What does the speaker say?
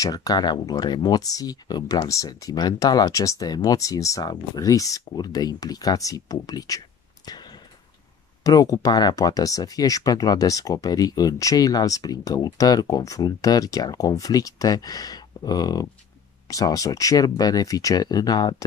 Încercarea unor emoții în plan sentimental, aceste emoții însă au riscuri de implicații publice. Preocuparea poate să fie și pentru a descoperi în ceilalți, prin căutări, confruntări, chiar conflicte sau asocieri benefice, în a